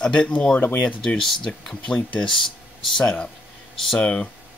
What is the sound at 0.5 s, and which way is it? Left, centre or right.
Speech, left.